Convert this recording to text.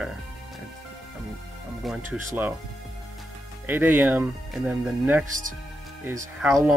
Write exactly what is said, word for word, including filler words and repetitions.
I'm, I'm going too slow. eight A M and then the next is how long.